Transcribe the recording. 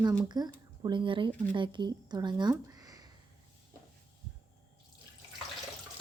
നമുക്ക് പുളിങ്കറി ഉണ്ടാക്കി തുടങ്ങാം.